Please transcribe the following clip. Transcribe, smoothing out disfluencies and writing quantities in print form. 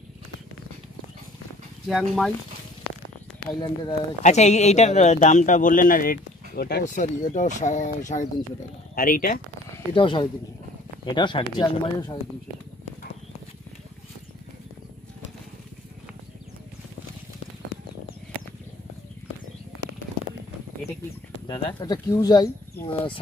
Chiang Mai থাইল্যান্ডের। আচ্ছা, এইটার দামটা বললেন না, রেট ওটা? ও সরি, এটাও 350 টাকা। আর এইটা? এটাও 350 টাকা। এটাও 350। চ্যাংমাইও 350 টাকা। এটা কি দাদা? এটা কিউজাই।